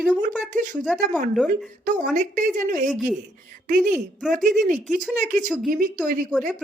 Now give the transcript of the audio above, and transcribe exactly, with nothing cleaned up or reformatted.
তৃণমূল প্রার্থী সুজাতা মণ্ডল তো অনেকটাই যেন এগিয়ে। তিনি প্রতিদিনই কিছু না কিছু গিমিক তৈরি করে।